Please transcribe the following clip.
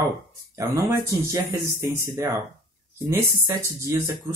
Ela não vai atingir a resistência ideal. E nesses 7 dias é crucial.